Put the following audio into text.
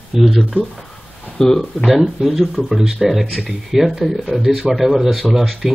used to produce the electricity. Here this whatever the solar steam.